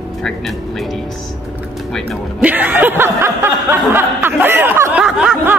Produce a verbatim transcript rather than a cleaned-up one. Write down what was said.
Pregnant ladies. Wait, no, what am I?